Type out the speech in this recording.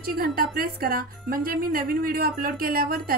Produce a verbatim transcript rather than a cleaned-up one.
घंटा प्रेस करा, म्हणजे मी नवीन व्हिडिओ अपलोड केल्यावर.